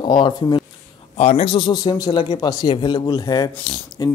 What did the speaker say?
और फीमेल। और नेक्स्ट दोस्तों सेम सेलर के पास ही अवेलेबल है।